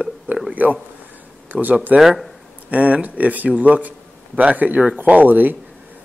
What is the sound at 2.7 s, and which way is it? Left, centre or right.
Speech, right.